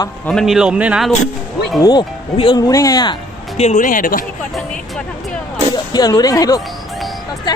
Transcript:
อ๋อมันมีลมด้วยนะลูกโอ้โหพี่เอิงรู้ได้ไงอ่ะ พี่เอิงรู้ได้ไงเดี๋ยวก่อน กดทางนี้กดทางพี่เอิงเหรอ พี่เอิงรู้ได้ไงลูก ตกใจ